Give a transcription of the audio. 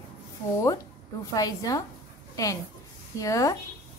4, 2 5 are 10. Here.